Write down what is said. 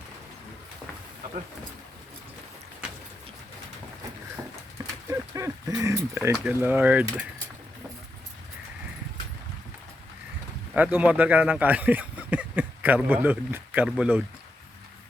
Thank you, Lord. At umorder ka na ng kanin. Carbo load. Carbo load.